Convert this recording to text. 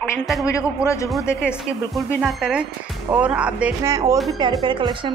And तक video को पूरा ज़रूर देखें, इसकी बिल्कुल भी ना करें। और आप देख रहे हैं और भी प्यारे प्यारे कलेक्शन।